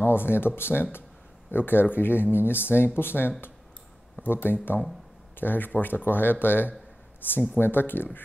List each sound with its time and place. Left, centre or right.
0.0 s speech: left